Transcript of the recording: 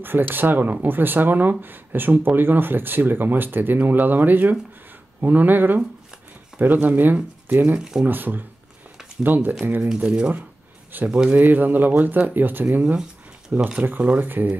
Flexágono. Un flexágono es un polígono flexible como este. Tiene un lado amarillo, uno negro, pero también tiene un azul, donde en el interior se puede ir dando la vuelta y obteniendo los tres colores que